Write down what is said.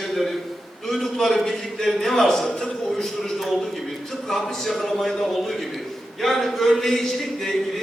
Duydukları, bildikleri ne varsa tıpkı uyuşturucuda olduğu gibi, tıpkı hapis yakalamayda olduğu gibi, yani önleyicilikle ilgili.